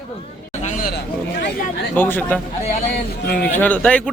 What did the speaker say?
बघू शकता, मी विचारतो ताई कुठे.